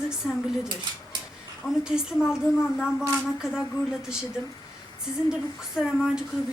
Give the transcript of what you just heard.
Sembolüdür. Onu teslim aldığım andan bu ana kadar gururla taşıdım. Sizin de bu Kutsal Armağancı Kulübü.